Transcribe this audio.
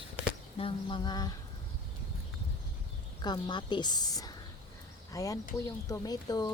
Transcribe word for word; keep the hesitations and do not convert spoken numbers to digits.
Ng mga kamatis. Ayan po yung tomato.